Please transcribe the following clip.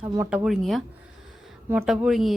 മുട്ട പുഴുങ്ങുക. മുട്ട പുഴുങ്ങി.